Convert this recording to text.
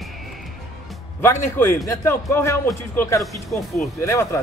Wagner Coelho, Netão, qual o real motivo de colocar o kit conforto? Eleva a